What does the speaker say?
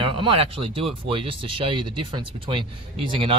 I might actually do it for you just to show you the difference between using an